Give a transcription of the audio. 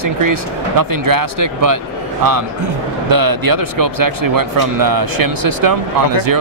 Increase, nothing drastic, but the other scopes actually went from the shim system on the